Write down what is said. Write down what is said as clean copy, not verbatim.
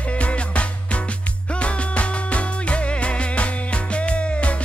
Ooh, yeah.